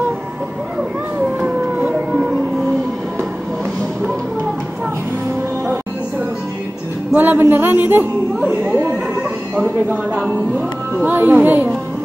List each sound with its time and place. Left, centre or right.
1.4 s a sound: centre
7.2 s a man's voice: right
11.1 s a man's voice: right